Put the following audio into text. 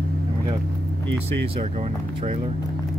And we have ECs that are going in the trailer.